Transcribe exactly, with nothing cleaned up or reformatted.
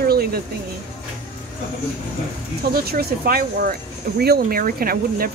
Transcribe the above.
Really the thingy. Tell the truth, if I were a real American, I would never.